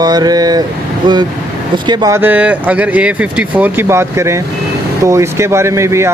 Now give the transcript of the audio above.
और उसके बाद अगर A54 की बात करें तो इसके बारे में भी।